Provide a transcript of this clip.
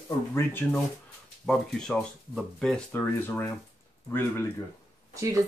Original barbecue sauce, the best there is around. Really, really good. Judah.